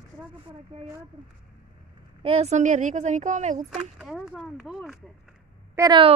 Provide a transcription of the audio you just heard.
Creo que por aquí hay otro. Esos son bien ricos, a mí como me gustan. Esos son dulces. Pero